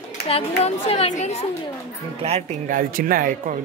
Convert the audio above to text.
రఘువంశం అంటే సూర్యవంశం. క్లారిటీ ఇంకా అది చిన్న ఎక్కువ.